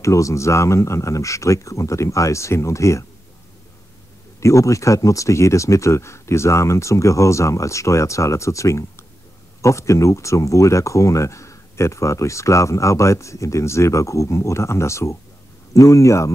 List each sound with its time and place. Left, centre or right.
0.0 s speech: left
4.4 s speech: left